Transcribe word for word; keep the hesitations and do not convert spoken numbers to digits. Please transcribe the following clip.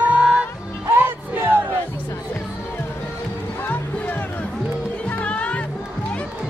Etmiyoruz. Korkmuyoruz.